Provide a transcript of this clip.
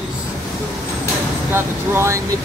Got the drying.